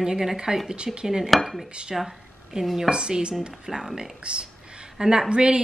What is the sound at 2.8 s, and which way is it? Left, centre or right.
Speech, right.